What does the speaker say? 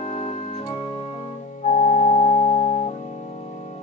(no speech)